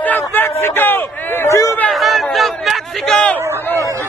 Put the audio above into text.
Off Mexico! Cuba, hands off Mexico!